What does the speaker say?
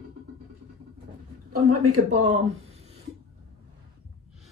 I might make a balm.